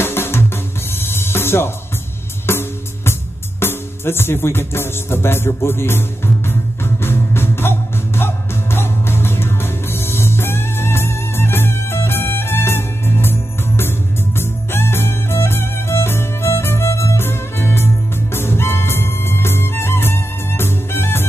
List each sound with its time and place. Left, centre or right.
0.0 s music: left